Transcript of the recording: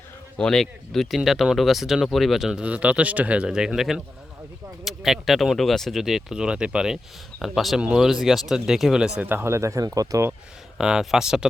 অনেক 2-3টা টমেটো গাছের জন্য পরিবার জন্য যথেষ্ট হয়ে যায়। দেখেন দেখেন একটা টমেটো গাছে যদি একটু জোড়াতে পারে, আর পাশে মরিচ গাছটা দেখে ফেলেছে, তাহলে দেখেন কত 5-7টা।